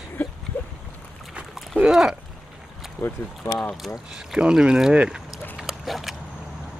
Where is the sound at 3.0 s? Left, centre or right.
Left.